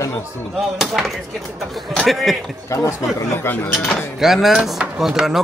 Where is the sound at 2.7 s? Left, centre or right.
Left.